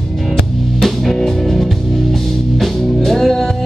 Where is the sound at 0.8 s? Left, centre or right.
Centre.